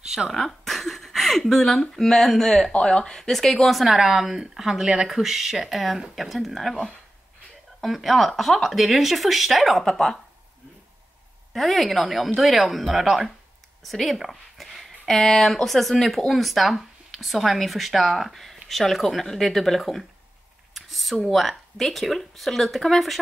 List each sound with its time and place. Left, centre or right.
0.5 s a sound: centre
1.5 s speech: centre
3.8 s a woman's voice: centre
9.8 s speech: centre
11.5 s speech: centre
13.8 s a sound: centre
15.1 s speech: centre